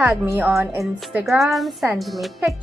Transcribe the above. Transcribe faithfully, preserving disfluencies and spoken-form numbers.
Tag me on Instagram, send me pictures.